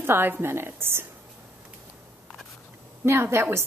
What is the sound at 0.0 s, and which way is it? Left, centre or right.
A woman's voice, right.